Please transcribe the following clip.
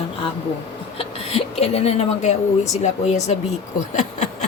Abo. Kailan na naman kaya uwi sila kuya sa Bicol?